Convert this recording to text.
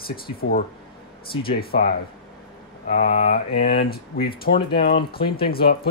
64 CJ5. And we've torn it down, cleaned things up, put